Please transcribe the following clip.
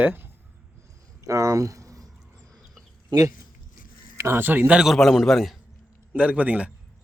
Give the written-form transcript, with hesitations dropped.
இங்கே சாரி, இந்த இருக்கு ஒரு பழம் ஒன்று பாருங்கள். இந்த இருக்குது பார்த்தீங்களா?